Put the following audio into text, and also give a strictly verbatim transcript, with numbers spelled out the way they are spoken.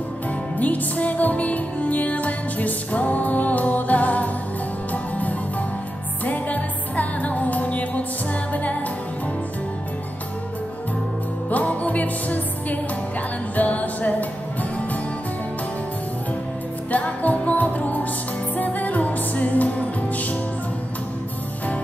Niczego mi nie będzie szkoda. Zegar stanął niepotrzebne. Pogubię wszystkie kalendarze. W taką podróż chcę wyruszyć.